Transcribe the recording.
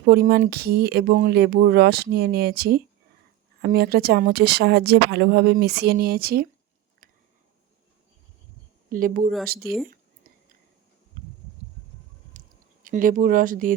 পরিমাণ ঘি এবং লেবুর রস নিয়ে নিয়েছি। আমি একটা চামচের সাহায্যে ভালোভাবে মিশিয়ে নিয়েছি লেবুর রস দিয়ে।